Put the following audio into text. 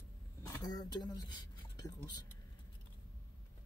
All right, I'm taking those pickles.